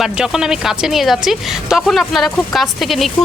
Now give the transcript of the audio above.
But যখন আমি কাছে নিয়ে যাচ্ছি তখন আপনারা খুব কাছ থেকে নিখুঁত।